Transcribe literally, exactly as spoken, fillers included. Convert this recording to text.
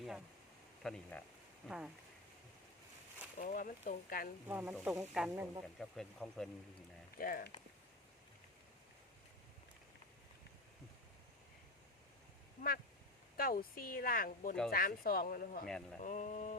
เท่านี้แหละ ค่ะ โอ้ว่ามันตรงกัน ว่ามันตรงกันแม่นบ่ กันกับเพิ่นของเพิ่นนี่นะ จ้ะมักเก้าสี่ล่างบนสามสองมันเหรอ แม่นละ โอ้